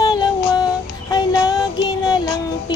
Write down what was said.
Dalawa ay lagi na lang.